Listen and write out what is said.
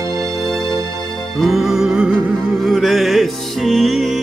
うれしい。